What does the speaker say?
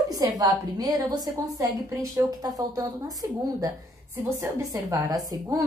Observar a primeira, você consegue preencher o que está faltando na segunda. Se você observar a segunda,